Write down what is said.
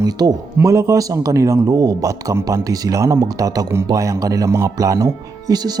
Ito. Malakas ang kanilang loob at kampante sila na magtatagumpay ang kanilang mga plano. Isa sa